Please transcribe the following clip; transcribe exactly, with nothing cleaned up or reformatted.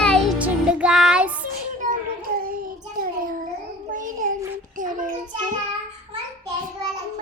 ആയിട്ടുണ്ട് ഗായ്സ്.